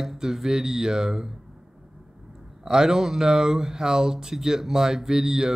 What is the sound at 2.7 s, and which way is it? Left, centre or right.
Speech, centre.